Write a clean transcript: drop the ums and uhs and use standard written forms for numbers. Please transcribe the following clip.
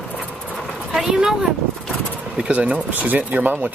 How do you know him? Because I know Suzanne, your mom went